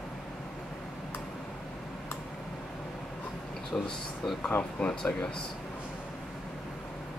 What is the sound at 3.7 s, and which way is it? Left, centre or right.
Speech, left.